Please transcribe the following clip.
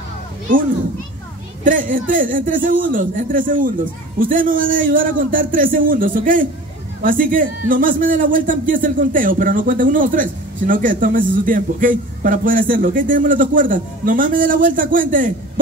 1, 3, en 3 segundos, en 3 segundos. Ustedes me van a ayudar a contar 3 segundos, ¿ok? Así que nomás me dé la vuelta empieza el conteo, pero no cuenten 1, 2, 3, sino que tómense su tiempo, ¿ok? Para poder hacerlo, ¿ok? Tenemos las dos cuerdas. Nomás me dé la vuelta, cuente.